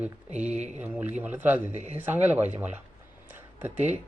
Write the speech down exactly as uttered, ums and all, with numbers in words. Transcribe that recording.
ही मुलगी मला त्रास देते, हे सांगायला पाहिजे मला. तर ते.